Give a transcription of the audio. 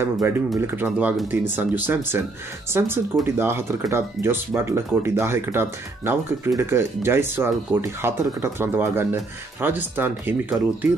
වැඩිම මිලකට රඳවාගෙන තියෙන Sanju Samson. Samson කෝටි 14කටත්, ජොස් බට්ලර් කෝටි 10කටත්, නවක ක්‍රීඩක ජයිස්වාල් කෝටි 4කටත් රඳවා ගන්න රාජස්ථාන් හිමිකරු.